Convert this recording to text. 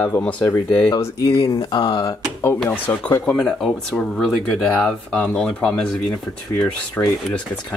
Almost every day. I was eating oatmeal, so quick 1 minute oats were really good to have. The only problem is if you eat them for 2 years straight, it just gets kind